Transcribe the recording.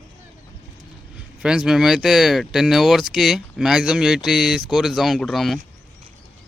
Friends, మేమైతే 10 ఓవర్స్కి maximum 80 score ఇద్దాం అనుకుంటున్నాము.